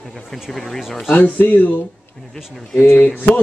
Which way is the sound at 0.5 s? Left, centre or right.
Centre.